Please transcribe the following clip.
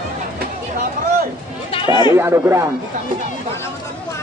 Dari Anugerah.